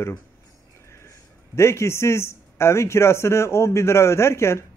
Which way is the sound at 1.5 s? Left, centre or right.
Left.